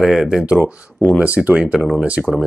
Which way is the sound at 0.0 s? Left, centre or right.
Centre.